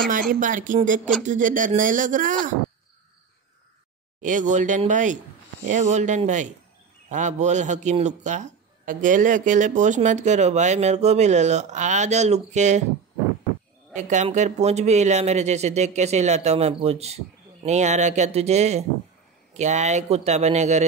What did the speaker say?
हमारी बार्किंग देख के तुझे डर नहीं लग रहा? ए गोल्डन भाई, ए गोल्डन भाई। हाँ बोल हकीम लुक्का। अकेले अकेले पोस्ट मत करो भाई, मेरे को भी ले लो। आ जा लुक्के। एक काम कर, पूंछ भी हिला मेरे जैसे, देख कैसे हिलाता हूँ मैं पूंछ। नहीं आ रहा क्या तुझे? क्या है कुत्ता बनेगा रे।